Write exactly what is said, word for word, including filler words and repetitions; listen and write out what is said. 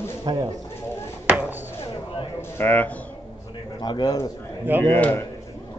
Pass. Pass. I got it. You got it.